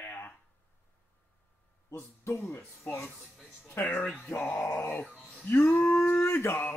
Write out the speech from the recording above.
Let's do this, folks. Here we go. Here we go.